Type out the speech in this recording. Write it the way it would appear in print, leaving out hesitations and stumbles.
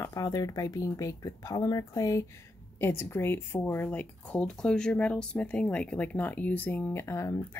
Bothered by being baked with polymer clay. It's great for like cold closure metalsmithing, like not using